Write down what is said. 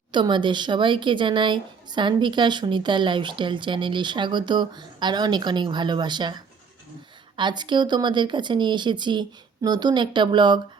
তোমাদের সবাইকে জানাই সানভিকা সুনিতা লাইফস্টাইল চ্যানেলে স্বাগত আর অনেক অনেক ভালোবাসা। আজকেও তোমাদের কাছে নিয়ে এসেছি নতুন একটা ব্লগ।